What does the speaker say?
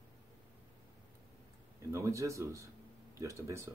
Em nome de Jesus, Deus te abençoe.